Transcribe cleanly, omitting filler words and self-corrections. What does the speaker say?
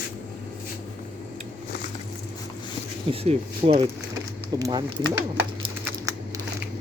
ไปซื้อถั่วไปต้มหวานกินบ่